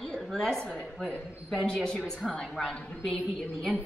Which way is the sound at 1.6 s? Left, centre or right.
Centre.